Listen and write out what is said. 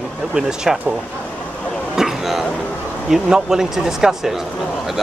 At Winners Chapel? No. You're not willing to discuss it? No.